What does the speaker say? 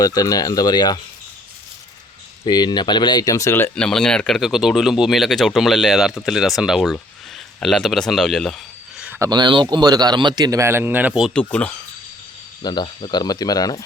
അതുപോലെ തന്നെ എന്താ പറയുക, പിന്നെ പല പല ഐറ്റംസുകൾ നമ്മളിങ്ങനെ ഇടയ്ക്കിടയ്ക്കൊക്കെ തൊടുവിലും ഭൂമിയിലൊക്കെ ചവിട്ടുമ്പോഴല്ലേ യഥാർത്ഥത്തിൽ രസം ഉണ്ടാവുള്ളൂ, അല്ലാത്ത രസം ഉണ്ടാവില്ലല്ലോ. അപ്പം അങ്ങനെ നോക്കുമ്പോൾ ഒരു കർമ്മത്തിന്റെ മേലെ അങ്ങനെ പോത്തുക്കണു. ഇതുണ്ടാ, ഇത് കർമ്മത്തിമരാണ്.